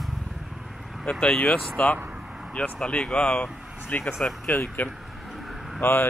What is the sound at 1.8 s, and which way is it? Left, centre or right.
A man's voice, left.